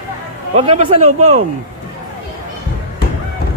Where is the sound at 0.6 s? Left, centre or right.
Right.